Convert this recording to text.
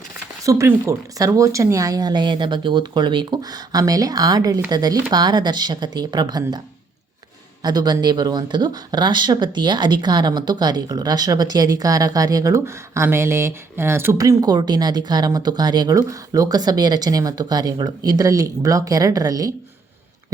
Supreme court, ಸರ್ವೋಚ್ಚ ನ್ಯಾಯಾಲಯದ ಬಗ್ಗೆ ಓದ್ಕೊಳ್ಬೇಕು. ಆಮೇಲೆ ಆಡಳಿತದಲ್ಲಿ ಪಾರದರ್ಶಕತೆ ಪ್ರಬಂಧ, ಅದು ಬಂದೇ ಬರುವಂಥದ್ದು. ರಾಷ್ಟ್ರಪತಿಯ ಅಧಿಕಾರ ಮತ್ತು ಕಾರ್ಯಗಳು, ರಾಷ್ಟ್ರಪತಿಯ ಅಧಿಕಾರ ಕಾರ್ಯಗಳು, ಆಮೇಲೆ ಸುಪ್ರೀಂ ಕೋರ್ಟಿನ ಅಧಿಕಾರ ಮತ್ತು ಕಾರ್ಯಗಳು, ಲೋಕಸಭೆಯ ರಚನೆ ಮತ್ತು ಕಾರ್ಯಗಳು. ಇದರಲ್ಲಿ ಬ್ಲಾಕ್ 2ರಲ್ಲಿ.